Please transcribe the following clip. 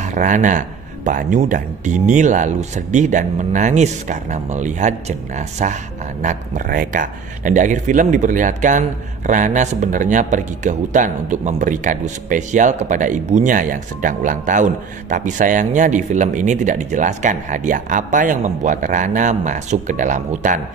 Rana. Banyu dan Dini lalu sedih dan menangis karena melihat jenazah anak mereka. Dan di akhir film diperlihatkan Rana sebenarnya pergi ke hutan untuk memberi kado spesial kepada ibunya yang sedang ulang tahun. Tapi sayangnya di film ini tidak dijelaskan hadiah apa yang membuat Rana masuk ke dalam hutan.